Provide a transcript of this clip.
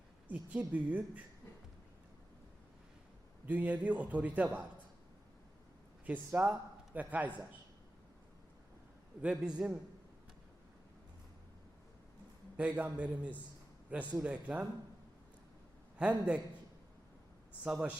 İki büyük dünyevi otorite vardı. Kisra ve Kayzer. Ve bizim Peygamberimiz Resul-i Ekrem Hendek Savaşı.